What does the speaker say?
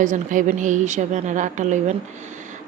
কয়জন খাইবেন সেই হিসাবে আনারা আটা লইবেন।